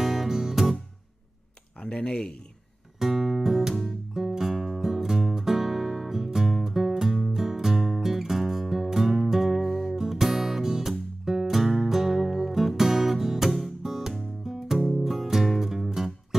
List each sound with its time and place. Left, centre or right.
0.0 s music: centre
1.8 s speech: left
3.0 s music: centre
9.6 s music: centre
9.9 s music: centre